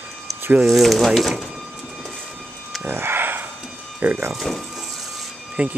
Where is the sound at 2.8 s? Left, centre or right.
Right.